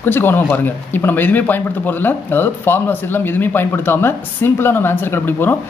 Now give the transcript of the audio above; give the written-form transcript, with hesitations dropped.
கொஞ்சம் கவனமாக பாருங்கள். இப்போ நம்ம எதுவுமே பயன்படுத்த போகிறதில்ல, அதாவது ஃபார்முலாஸ் எல்லாம் எதுவுமே பயன்படுத்தாமல் சிம்பிளாக நம்ம ஆன்சர் கண்டுபிடிக்க போகிறோம்.